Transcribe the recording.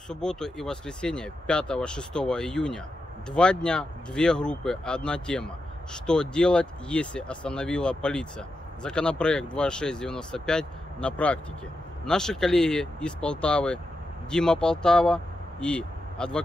В субботу и воскресенье 5-6 июня 2 дня, две группы, одна тема. Что делать, если остановила полиция? Законопроект 2695 на практике. Наши коллеги из Полтавы, Дима Полтава и адвокат.